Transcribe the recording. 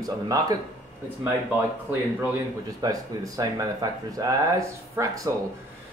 On the market. It's made by Clear and Brilliant, which is basically the same manufacturers as Fraxel.